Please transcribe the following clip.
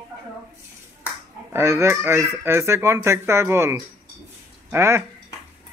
ऐसे ऐसे, ऐसे कौन फेंकता है बॉल? हैं?